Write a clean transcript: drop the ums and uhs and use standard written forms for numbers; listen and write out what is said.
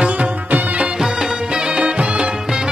(no speech)